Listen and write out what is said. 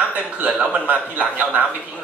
ำเต็มเขื่อนแล้วมันมาทีหลังเอาน้ำไปทิ้ง